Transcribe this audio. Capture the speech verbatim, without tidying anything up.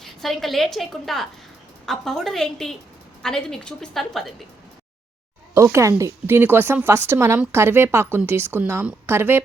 సరే, ఇంకా లేట్ చేయకుండా ఆ పౌడర్ ఏంటి అనేది మీకు చూపిస్తాను, పదండి. ఓకే అండి, దీనికోసం ఫస్ట్ మనం కరివేపాకుని తీసుకుందాం. కరివే.